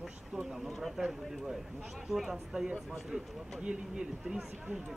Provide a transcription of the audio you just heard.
Ну что там, ну вратарь выбивает. Ну что там стоять смотреть? Еле-еле, 3 секунды.